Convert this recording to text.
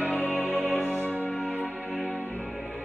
(no speech)